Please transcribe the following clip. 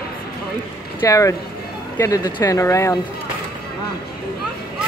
Jared, get her to turn around.